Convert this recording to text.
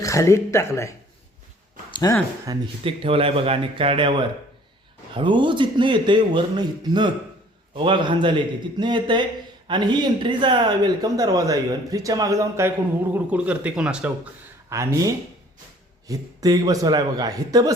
खाली एक टाकलाय. हां, आणि हिते एक ठेवलाय बघा. आणि काड्यावर हळूच इथनं येतंय, वरनं इथनं अवघा घाण झाले ते तिथनं येतंय. आणि ही एंट्रीचा welcome दरवाजा आहे. आणि फ्रीजच्या मागे जाऊन काय कोण हुडहुडकुड करते कोणास ठाऊक. आणि हिथं एक बसवलाय बघा, हिथं बस.